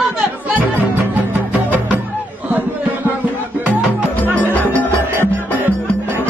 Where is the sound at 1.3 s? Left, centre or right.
Centre.